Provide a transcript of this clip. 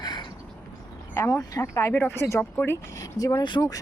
এমন এক প্রাইভেট অফিসে জব করি, জীবনে সুখ।